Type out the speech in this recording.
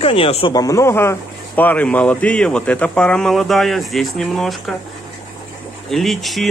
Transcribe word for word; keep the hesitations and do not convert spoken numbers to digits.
Не особо много. Пары молодые. Вот эта пара молодая. Здесь немножко. Личи.